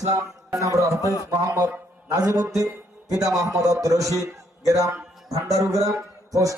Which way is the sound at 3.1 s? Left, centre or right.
Right.